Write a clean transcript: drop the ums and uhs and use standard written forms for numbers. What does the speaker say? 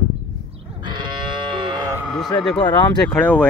दूसरे देखो आराम से खड़े हुए।